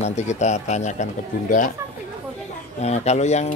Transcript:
Nanti kita tanyakan ke Bunda. Nah, kalau yang